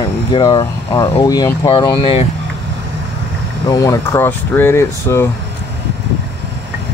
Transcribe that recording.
We get our OEM part on there. Don't want to cross thread it, so.